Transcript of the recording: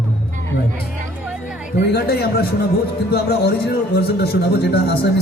Right, তো এই গানটাই আমরা শোনাবো, কিন্তু আমরা অরিজিনাল ভার্সনটা শোনাবো যেটা আসামি।